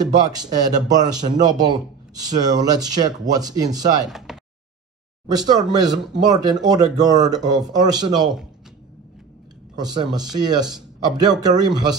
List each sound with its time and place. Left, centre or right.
0.0 s speech: centre
4.3 s a sound: centre
5.3 s speech: centre
9.8 s speech: centre